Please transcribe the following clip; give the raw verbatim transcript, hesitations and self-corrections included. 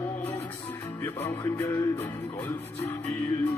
Wir brauchen Geld, um Golf zu spielen.